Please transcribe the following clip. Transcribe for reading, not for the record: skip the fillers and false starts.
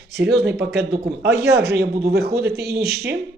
Серйозний пакет документів. А як же я буду виходити і ні з чим?